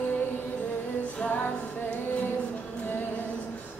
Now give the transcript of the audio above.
Is thy faithfulness.